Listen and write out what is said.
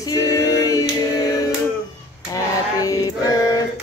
To you. Happy birthday.